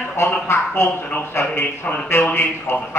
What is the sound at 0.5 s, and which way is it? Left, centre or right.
A man's voice, left.